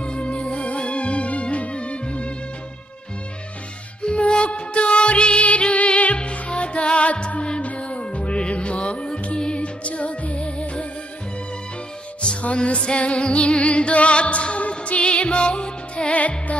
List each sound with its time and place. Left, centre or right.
0.0 s music: left
4.0 s music: left
12.2 s music: left
16.2 s music: left